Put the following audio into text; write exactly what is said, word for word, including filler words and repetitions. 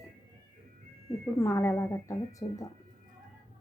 ఇప్పుడు మాల ఎలా కట్టాలో చూద్దాం.